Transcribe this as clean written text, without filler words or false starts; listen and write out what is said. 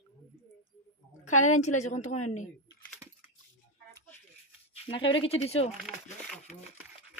খানে আনছিল যখন তখন এমনি না খেয়ে কিছু দিছো?